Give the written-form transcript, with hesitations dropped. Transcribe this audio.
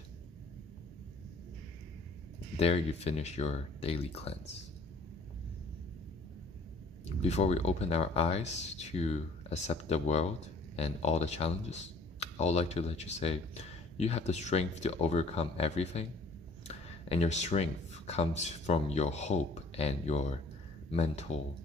There you finish your daily cleanse. Before we open our eyes to accept the world and all the challenges, I would like to let you say, you have the strength to overcome everything, and your strength comes from your hope and your mental.